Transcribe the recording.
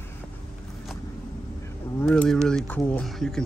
Really, really cool. You can